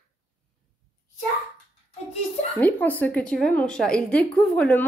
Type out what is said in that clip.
Ça? Ça? Oui, prends ce que tu veux, mon chat. Il découvre le monde.